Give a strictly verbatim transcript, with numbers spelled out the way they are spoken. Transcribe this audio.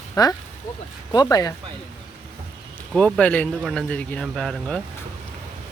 ஆ, கோப்பாயா? கோப்பாயிலேருந்து கொண்டு வந்திருக்கிறேன் பாருங்க.